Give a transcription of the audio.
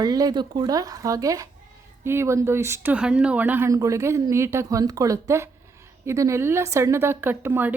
ಒಳ್ಳೆಯದು ಕೂಡ. ಹಾಗೆ ಈ ಒಂದು ಇಷ್ಟು ಹಣ್ಣು ಒಣ ಹಣ್ಣುಗಳಿಗೆ ನೀಟಾಗಿ ಹೊಂದ್ಕೊಳ್ಳುತ್ತೆ. ಇದನ್ನೆಲ್ಲ ಸಣ್ಣದಾಗಿ ಕಟ್ ಮಾಡಿ.